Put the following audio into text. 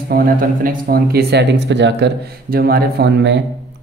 Phone है तो Infinix phone की सेटिंग्स पर जाकर जो हमारे फ़ोन में।